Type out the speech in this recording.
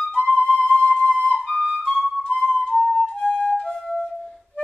(no speech)